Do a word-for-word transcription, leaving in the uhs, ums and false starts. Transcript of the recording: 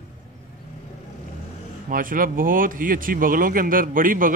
माशाल्लाह बहुत ही अच्छी बगलों के अंदर बड़ी बगल।